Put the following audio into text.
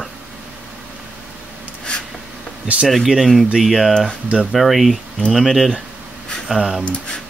Instead of getting the very limited